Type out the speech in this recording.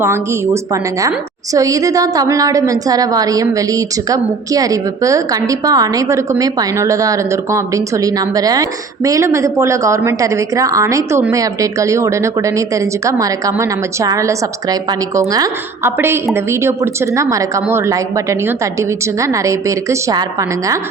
வாங்கி யூஸ் பண்ணுங்கள். ஸோ இதுதான் தமிழ்நாடு மின்சார வாரியம் வெளியிட்டிருக்க முக்கிய அறிவிப்பு. கண்டிப்பாக அனைவருக்குமே பயனுள்ளதாக இருந்திருக்கும் அப்படின்னு சொல்லி நம்புகிறேன். மேலும் இது போல் கவர்மெண்ட் அறிவிக்கிற அனைத்து உண்மை அப்டேட்களையும் உடனுக்குடனே தெரிஞ்சுக்க மறக்காமல் நம்ம சேனலை சப்ஸ்கிரைப் பண்ணிக்கோங்க. அப்படியே இந்த வீடியோ பிடிச்சிருந்தா மறக்காமல் ஒரு லைக் பட்டனையும் தட்டி விட்டுருங்க. நிறைய பேருக்கு ஷேர் பண்ணுங்கள்.